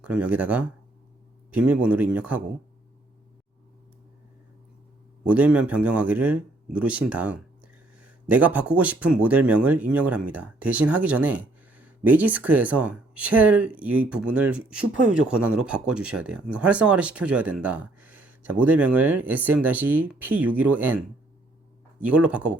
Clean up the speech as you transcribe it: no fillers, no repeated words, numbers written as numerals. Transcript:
그럼 여기다가 비밀번호를 입력하고 모델명 변경하기를 누르신 다음 내가 바꾸고 싶은 모델명을 입력을 합니다. 대신 하기 전에 Magisk에서 shell 이 부분을 super user 권한으로 바꿔주셔야 돼요. 그러니까 활성화를 시켜줘야 된다. 자, 모델명을 SM-P615N 이걸로 바꿔볼게요.